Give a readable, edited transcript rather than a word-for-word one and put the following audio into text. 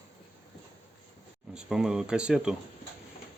Ось помили касету.